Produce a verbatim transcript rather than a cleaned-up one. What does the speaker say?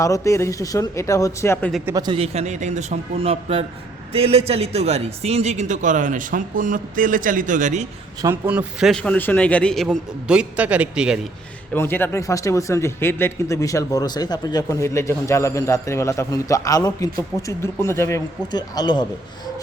বারোতে রেজিস্ট্রেশন। এটা হচ্ছে আপনি দেখতে পাচ্ছেন যে এখানে এটা কিন্তু সম্পূর্ণ আপনার তেলে চালিত গাড়ি, সিএনজি কিন্তু করা হয় না, সম্পূর্ণ তেলে চালিত গাড়ি, সম্পূর্ণ ফ্রেশ কন্ডিশনের গাড়ি এবং দৈত্যাকার একটি গাড়ি। এবং যেটা আপনি ফার্স্টে বলছিলাম যে হেডলাইট কিন্তু বিশাল বড় সাইজ। আপনি যখন হেডলাইট যখন জ্বালাবেন রাতের বেলা, তখন কিন্তু আলো কিন্তু প্রচুর দূর পর্যন্ত যাবে এবং প্রচুর আলো হবে।